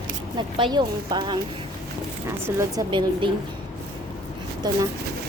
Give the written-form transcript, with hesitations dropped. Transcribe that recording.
Nagpayong pa ang nasulod sa building. Ito na.